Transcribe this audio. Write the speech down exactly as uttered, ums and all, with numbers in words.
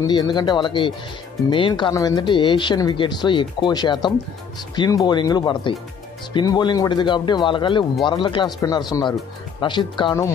ఎందుకంటే వాళ్ళకి మెయిన్ కారణం ఏంటంటే ఏషియన్ వికెట్స్లో ఎక్కువ శాతం స్పిన్ బౌలింగ్లు పడతాయి. స్పిన్ బౌలింగ్ పడింది కాబట్టి వాళ్ళకల్లి world class spinners ఉన్నారు. రషీద్ ఖాను.